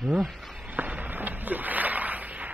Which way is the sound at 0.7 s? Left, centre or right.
Right.